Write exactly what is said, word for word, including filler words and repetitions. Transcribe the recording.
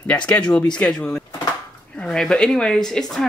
That schedule be scheduling. All right, but anyways, it's time.